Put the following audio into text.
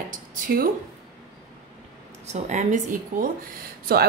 2. So m is equal. So I